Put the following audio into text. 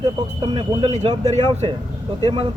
પક્ષ તમને ગોંડલની જવાબદારી આવશે તો તેમાં.